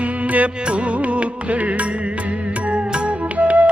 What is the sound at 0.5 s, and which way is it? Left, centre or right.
Music, right.